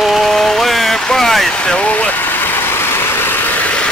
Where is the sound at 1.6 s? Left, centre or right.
Centre; by 3.6 s left.